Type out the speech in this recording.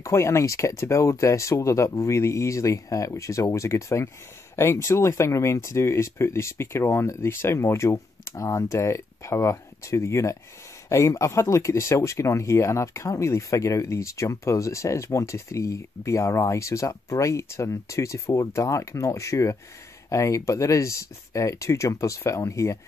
Quite a nice kit to build, soldered up really easily, which is always a good thing. So the only thing remaining to do is put the speaker on the sound module and power to the unit. I've had a look at the silkscreen on here and I can't really figure out these jumpers. It says 1 to 3 BRI, so is that bright and 2 to 4 dark? I'm not sure. But there is two jumpers fit on here.